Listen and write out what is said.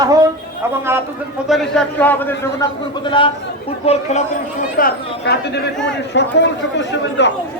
রাহুল এবং আলাতুল হোসেন ফজলি সাহেব সহ আমাদের জগন্নাথপুর উপজেলা ফুটবল খেলাধুলা সংস্থার কার্যনির্বাহী কমিটির সকল সদস্যবৃন্দ।